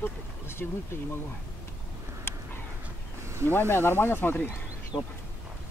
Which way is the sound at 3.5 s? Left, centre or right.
Left.